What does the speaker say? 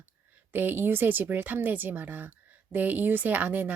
내 이웃의 집을 탐내지 마라. 내 이웃의 아내나